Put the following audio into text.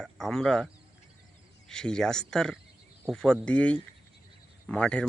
আমরা সেই রাস্তার উপর দিয়েই মাঠের।